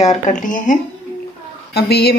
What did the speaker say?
तैयार कर लिए हैं। अभी ये।